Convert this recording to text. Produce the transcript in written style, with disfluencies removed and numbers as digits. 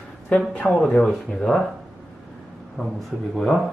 창으로 되어 있습니다. 그런 모습이고요.